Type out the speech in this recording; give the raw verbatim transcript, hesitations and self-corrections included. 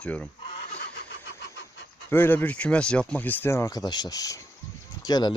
Diyorum. Böyle bir kümes yapmak isteyen arkadaşlar. Gelelim.